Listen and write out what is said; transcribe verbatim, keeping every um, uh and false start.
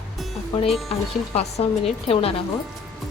आपण एक आणखीन पाच सहा मिनिट ठेवणार आहोत.